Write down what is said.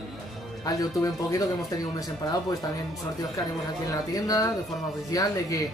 al YouTube un poquito, que hemos tenido un mes en parado, pues también sorteos que haremos aquí en la tienda de forma oficial, de que